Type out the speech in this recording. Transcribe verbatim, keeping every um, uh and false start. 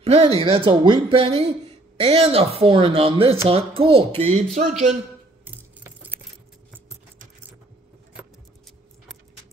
Penny. That's a wheat penny and a foreign on this hunt. Cool. Keep searching.